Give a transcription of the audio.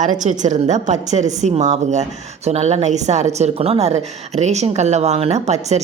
அரைச்சி வச்சுருந்த பச்சரிசி மாவுங்க. ஸோ நல்லா நைஸாக அரைச்சிருக்கணும். நான் ரேஷன் கல்லில் வாங்கின பச்சரிசி.